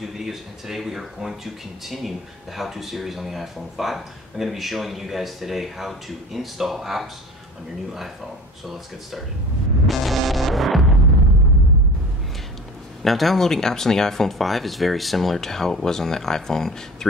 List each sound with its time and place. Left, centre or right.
0.0 s speech: centre
9.8 s music: centre
13.0 s speech: centre